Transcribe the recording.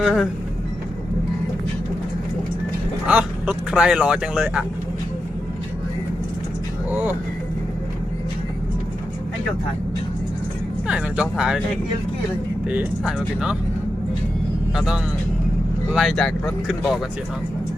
เอารถใครหล่อจังเลยอะ โอ้ អញយកថៃ ไหนมันจอท้ายนี่ អេអ៊ីលគីเลย ตีถ่ายมาปิดเนาะเราต้องไล่จากรถขึ้นบ่อกันสิเนาะ